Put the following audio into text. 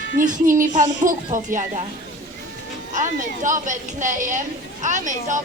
Niech nimi Pan Bóg powiada. A my do Betlejem, a my do